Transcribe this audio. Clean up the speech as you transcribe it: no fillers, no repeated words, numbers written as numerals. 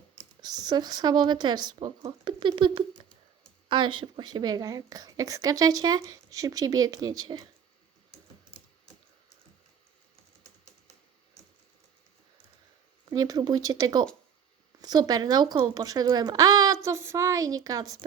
Schabowe też spoko. Pyk, pyk, pyk, pyk. Ale szybko się biega. Jak skaczecie, to szybciej biegniecie. Nie próbujcie tego. Super, naukowo poszedłem. A, to fajnie, Kacper.